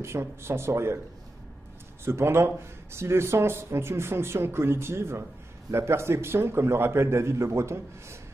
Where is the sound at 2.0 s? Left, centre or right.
Right.